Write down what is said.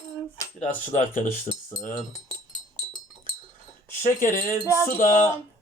Biraz Çınar karıştırsın. Şekerin suda Birazcık daha.